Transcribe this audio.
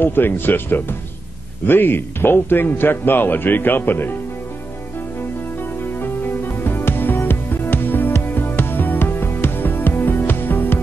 Bolting Systems, the bolting technology company.